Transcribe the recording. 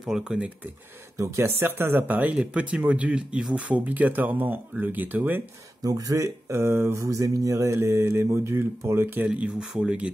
Pour le connecter. Donc il y a certains appareils, les petits modules, il vous faut obligatoirement le gateway. Donc je vais vous énumérer les modules pour lesquels il vous faut le gateway.